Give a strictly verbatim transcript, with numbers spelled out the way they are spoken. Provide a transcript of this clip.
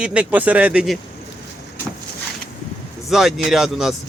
Посередині. Задній ряд у нас.